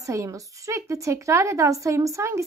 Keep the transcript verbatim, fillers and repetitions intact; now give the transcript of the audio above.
Sayımız, sürekli tekrar eden sayımız hangisi?